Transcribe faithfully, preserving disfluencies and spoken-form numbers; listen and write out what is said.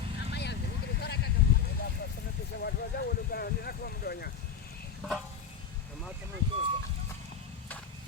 તમે પૈસા વાટવા જાઓ, ઓલું કાંઈ નાખવા માંડો અહીંયા. માથામાં શું છે?